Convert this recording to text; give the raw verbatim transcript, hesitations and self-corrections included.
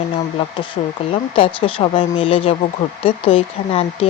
ব্লগটা শুরু করলাম। তো আজকে সবাই মিলে যাব ঘুরতে। তো এখানে আন্টি।